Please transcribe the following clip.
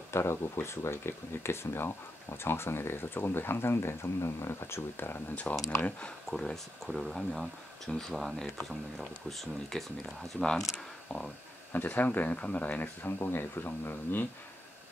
없다라고 볼 수가 있겠으며 정확성에 대해서 조금 더 향상된 성능을 갖추고 있다는 점을 고려를 하면 준수한 AF 성능이라고 볼 수는 있겠습니다. 하지만 현재 사용되는 카메라 NX30의 AF 성능이